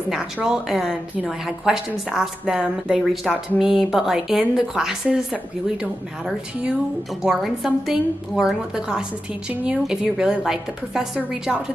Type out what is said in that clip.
Natural, and you know, I had questions to ask them. They reached out to me, but like in the classes that really don't matter to you, learn something, learn what the class is teaching you. If you really like the professor, reach out to